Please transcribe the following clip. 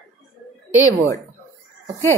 A word. Okay.